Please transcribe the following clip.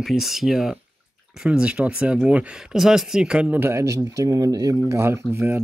Hier fühlen sich dort sehr wohl. Das heißt, sie können unter ähnlichen Bedingungen eben gehalten werden.